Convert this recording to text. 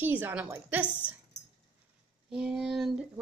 T's on them like this. And